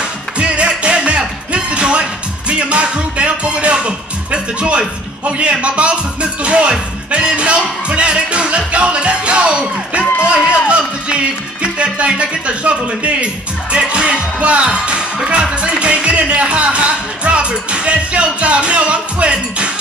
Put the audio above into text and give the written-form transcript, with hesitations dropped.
Hear that there now, hit the joint. Me and my crew down for whatever. That's the choice. Oh yeah, my boss is Mr. Royce. They didn't know, but now they do. Let's go, let's go. This boy here loves the jig. Get that thing, now get the shovel and dig. That trench, why? Because the thing can't get in there, ha ha. Robert, that's your job. Now I'm sweating.